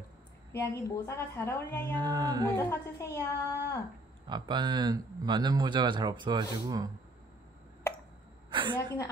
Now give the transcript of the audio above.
우리 아기 모자가 잘 어울려요. 모자 사주세요. 아빠는 맞는 모자가 잘 없어가지고. 우리 아기는.